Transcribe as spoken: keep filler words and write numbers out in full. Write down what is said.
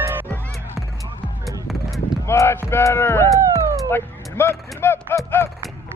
Much better. Like, get him up, get him up, up, up.